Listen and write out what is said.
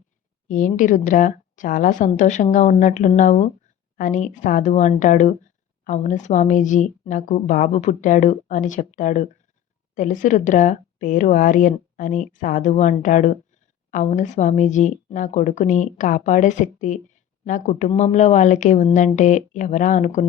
ఏంటి రుద్ర, చాలా సంతోషంగా ఉన్నట్లున్నావు అని సాధువు అంటాడు. అవును స్వామీజీ, నాకు బాబు పుట్టాడు అని చెప్తాడు. తెలుసు రుద్ర, పేరు ఆర్యన్ అని సాధువు అంటాడు. అవును స్వామీజీ, నా కొడుకుని కాపాడే శక్తి నా కుటుంబంలో వాళ్ళకే ఉందంటే ఎవరా అనుకున్నా.